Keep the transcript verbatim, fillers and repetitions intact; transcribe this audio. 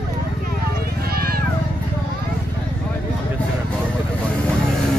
I'm considering buying one of them fucking white t-shirts.